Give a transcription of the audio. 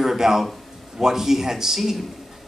About what he had seen.